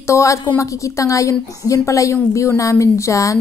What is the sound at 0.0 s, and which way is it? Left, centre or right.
A woman's voice, left.